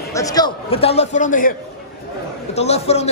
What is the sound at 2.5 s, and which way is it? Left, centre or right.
Speech, centre.